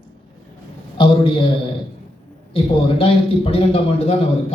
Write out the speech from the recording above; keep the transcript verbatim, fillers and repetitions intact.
அவருடைய இப்போ ரெண்டாயிரத்தி பன்னிரெண்டாம் ஆண்டு தான் அவர்.